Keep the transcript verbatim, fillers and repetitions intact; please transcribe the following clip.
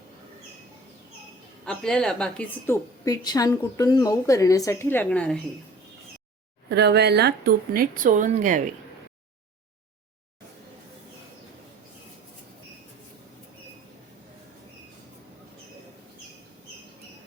आपल्याला बाकीचं तूप पीठ छान कुटून मऊ करण्यासाठी लागणार आहे. रव्याला तूप नीट चोळून घ्यावे.